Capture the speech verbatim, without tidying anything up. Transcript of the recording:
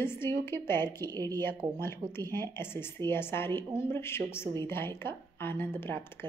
जिन स्त्रियों के पैर की एड़ियां कोमल होती हैं, ऐसी स्त्रियां सारी उम्र सुख सुविधाएं का आनंद प्राप्त कर।